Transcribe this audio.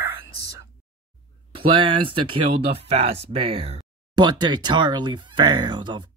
Plans to kill the Fazbear, but they entirely failed, of